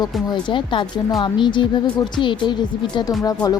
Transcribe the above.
রকম হয়ে যায়। তার জন্য আমি যেইভাবে করছি এটাই রেসিপিটা তোমরা ফলো।